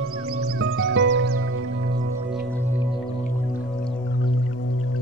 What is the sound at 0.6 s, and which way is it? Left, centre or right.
Music, right.